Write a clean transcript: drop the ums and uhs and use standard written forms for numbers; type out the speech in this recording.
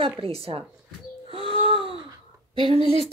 Prisa. ¡Ah! Pero en el